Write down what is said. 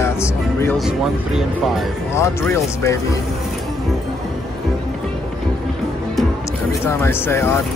On reels 1, 3, and 5. Odd reels, baby. Every time I say odd